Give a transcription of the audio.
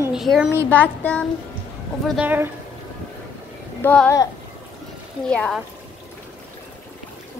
Hear me back then over there, but yeah.